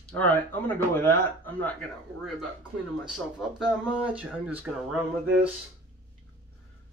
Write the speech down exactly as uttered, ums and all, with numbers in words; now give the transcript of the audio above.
All right, I'm gonna go with that. I'm not gonna worry about cleaning myself up that much. I'm just gonna run with this.